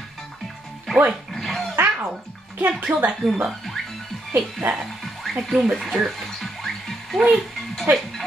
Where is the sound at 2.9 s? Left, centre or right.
Right.